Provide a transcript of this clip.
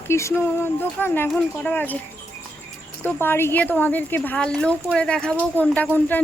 কৃষ্ণ মামার দোকান। এখন কটা বাজে? তো বাড়ি গিয়ে তোমাদেরকে ভালো করে দেখাবো কোনটা কোনটা।